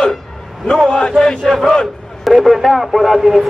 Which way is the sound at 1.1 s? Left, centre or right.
Centre.